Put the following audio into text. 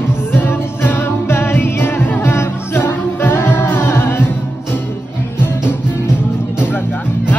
Love somebody and have some fun. Vlog ka?